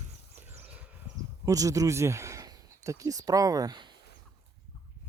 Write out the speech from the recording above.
Отже, друзі, такі справи.